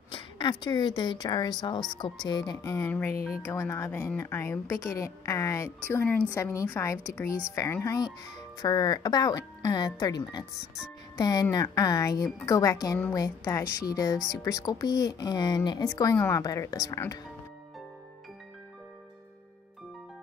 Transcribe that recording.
After the jar is all sculpted and ready to go in the oven, I bake it at 275 degrees Fahrenheit for about 30 minutes. Then I go back in with that sheet of Super Sculpey, and it's going a lot better this round.